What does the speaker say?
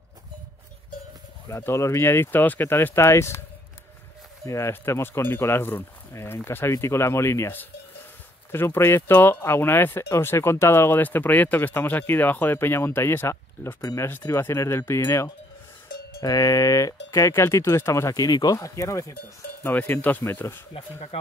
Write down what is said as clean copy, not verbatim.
Hola a todos los viñadictos, ¿qué tal estáis? Mira, estamos con Nicolás Brun, en Casa Vitícola Molinias. Este es un proyecto, alguna vez os he contado algo de este proyecto, que estamos aquí debajo de Peña Montañesa, las primeras estribaciones del Pirineo. ¿Qué altitud estamos aquí, Nico? Aquí a 900. 900 metros. La finca.